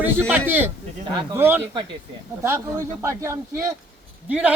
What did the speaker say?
कवळीची पाटी 2 10 कवळीची पाटी आमची 1.5.